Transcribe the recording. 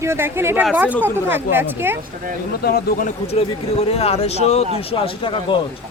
দেখেন, এটা গজ কত থাকবে আজকে? এগুলো তো আমার দোকানে খুচরো বিক্রি করে 250, 280 টাকা গজ।